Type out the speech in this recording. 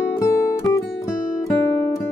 (no speech)